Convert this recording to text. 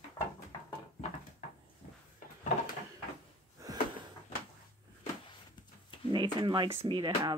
Nathan likes me to have